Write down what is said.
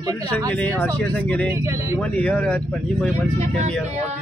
Police station गेले, RCSन गेले, even here at Panjim once we came here.